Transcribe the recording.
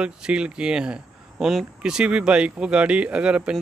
Seal किए हैं। उन किसी भी भाई को गाड़ी अगर।